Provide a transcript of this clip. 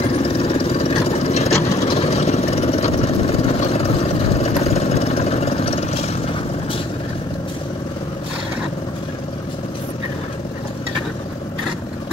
(no speech)